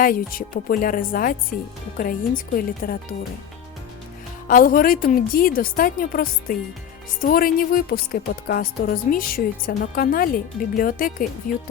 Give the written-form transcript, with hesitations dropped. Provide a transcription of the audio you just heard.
Популяризації української літератури. Алгоритм дій достатньо простий. Створені випуски подкасту розміщуються на каналі бібліотеки в YouTube.